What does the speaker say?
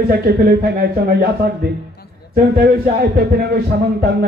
Kiphilwi phainai chwngno yachak di. Chwng tei waisa IPFT ni wngwi samung tangnai.